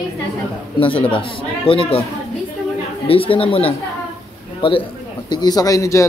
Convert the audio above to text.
Nasa labas. Kunin ko. Bihis ka na muna. Tig-isa kayo ni Jel.